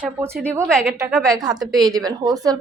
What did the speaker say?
পৌঁছে দিব, ব্যাগের টাকা ব্যাগ হাতে পেয়ে দিবেন। হোলসেল।